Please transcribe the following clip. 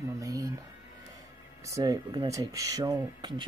My main. So we're gonna take Shulk and